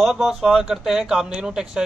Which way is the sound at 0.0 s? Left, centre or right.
Centre.